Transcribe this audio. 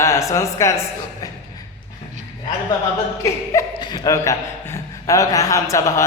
संस्कार. अरे बाबा बघ की. हो का, हो का, हा आमचा भाव.